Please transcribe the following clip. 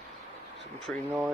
Some pretty nice.